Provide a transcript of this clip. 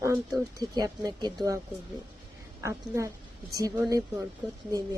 অন্তর থেকে আপনাকে দোয়া করবে, আপনার জীবনে বরকত নেমে।